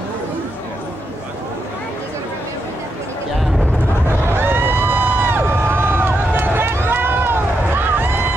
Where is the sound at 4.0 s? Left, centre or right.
Right.